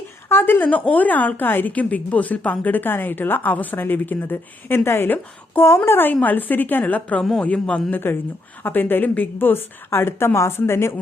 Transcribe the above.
അതിൽ നിന്ന് ഒരാൾക്കായിരിക്കും ബിഗ് ബോസിൽ പങ്കെടുക്കാനായിട്ടുള്ള അവസരം ലഭിക്കുന്നത്. എന്തായാലും കോമണറായി മത്സരിക്കാനുള്ള പ്രൊമോയും വന്നു കഴിഞ്ഞു. അപ്പൊ എന്തായാലും ബിഗ് ബോസ് അടുത്ത മാസം തന്നെ.